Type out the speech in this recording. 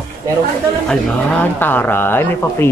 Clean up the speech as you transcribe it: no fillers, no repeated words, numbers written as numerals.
Ala, ang taray, may pa-free.